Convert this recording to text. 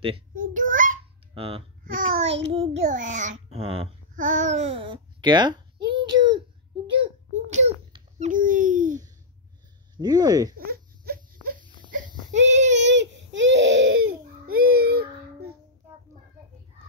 हाँ हाँ क्या? ये।